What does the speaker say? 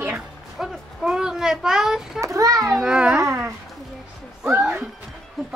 Кукурузная палочка. Да.